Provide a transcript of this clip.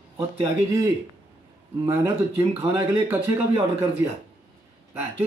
और त्यागी जी, मैंने तो जिम खाना के लिए कच्छे का भी ऑर्डर कर दिया।